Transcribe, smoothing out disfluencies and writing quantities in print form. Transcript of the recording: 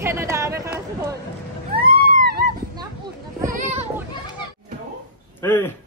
แคนาดานะคะทุกคน น้ำอุ่นนะคะ Hey.